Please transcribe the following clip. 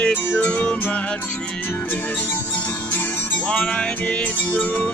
Too much easy. What I need to.